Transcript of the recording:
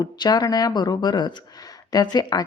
उच्चारण्याबरोबरच त्याचे.